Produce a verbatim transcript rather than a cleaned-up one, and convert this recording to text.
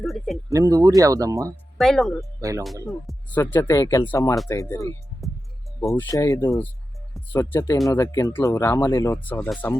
ದುಡಿತೇನೆ. ನಿಮ್ಮದು ಊರು ಯಾವುದಮ್ಮ? ಬೈಲಹೊಂಗಲ. ಬೈಲಹೊಂಗಲ. ಹ್ಮ್. ಸ್ವಚ್ಛತೆಯ ಕೆಲಸ ಮಾಡ್ತಾ ಇದ್ದೀರಿ. ಬಹುಶಃ ಇದು ಸ್ವಚ್ಛತೆ ಎನ್ನುವುದಕ್ಕಿಂತಲೂ ರಾಮಲೀಲೋತ್ಸವದ ಸಂ.